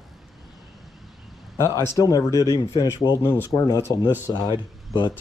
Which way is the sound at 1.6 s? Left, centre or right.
Left.